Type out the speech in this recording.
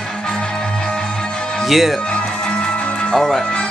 Yeah. Alright.